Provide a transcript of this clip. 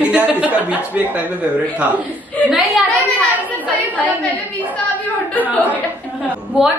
यार इसका बीच में एक टाइम पे फेवरेट था। नहीं यार, नहीं, मैंने आपसे सही बोला, पहले बीच था, अभी होटल हो गया। What?